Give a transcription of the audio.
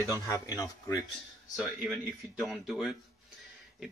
They don't have enough grip, so even if you don't do it, it